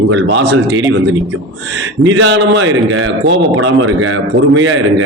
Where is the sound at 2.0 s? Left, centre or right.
Right.